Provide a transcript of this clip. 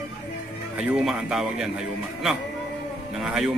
Hayuma ang tawag yan, hayuma. Ano? Nangahayuma.